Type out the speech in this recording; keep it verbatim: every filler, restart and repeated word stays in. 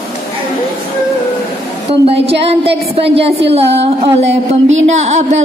Pembacaan teks Pancasila oleh Pembina Apel.